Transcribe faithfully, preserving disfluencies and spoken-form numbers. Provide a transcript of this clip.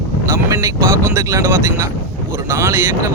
நம்ம இன்னைக்கு பார்க்க வந்திருக்க லேண்டு பார்த்தீங்கன்னா ஒரு நாலு ஏக்கரை.